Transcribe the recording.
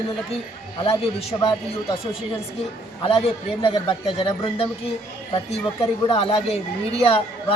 అలాగే విశ్వభారతి యూత్ అసోసియేషన్స్కి, అలాగే ప్రేమ్నగర్ భక్త జన బృందంకి, ప్రతి ఒక్కరికి కూడా, అలాగే మీడియా.